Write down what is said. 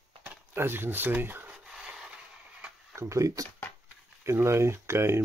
As you can see, complete inlay, game.